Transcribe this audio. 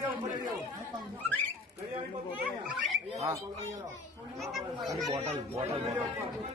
હા, bottle bottle bottle.